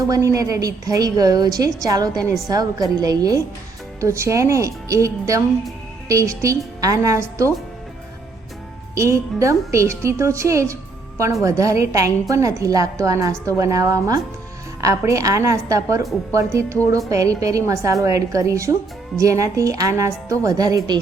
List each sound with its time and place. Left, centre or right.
0.0 s a woman's voice: right
4.0 s a woman's voice: right
9.0 s a woman's voice: right